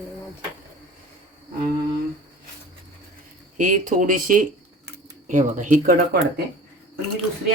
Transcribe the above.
ही थोडीशी, हे बघा, ही कडक वाटते, पण ही दुसरी.